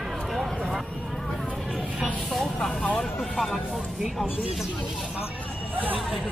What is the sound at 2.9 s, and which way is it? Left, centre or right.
Music, centre.